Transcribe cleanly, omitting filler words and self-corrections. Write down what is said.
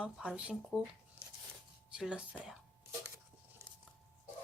바로 신고 질렀어요.